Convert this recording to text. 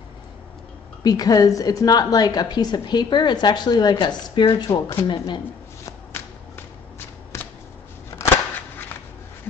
Because it's not like a piece of paper, it's actually like a spiritual commitment.